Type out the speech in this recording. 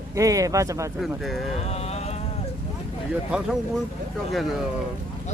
예, 맞아, 맞아. 그런데 이 달성군 쪽에는.